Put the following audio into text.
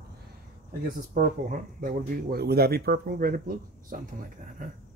I guess it's purple, huh? That would be, what, would that be purple, red, or blue? Something like that, huh?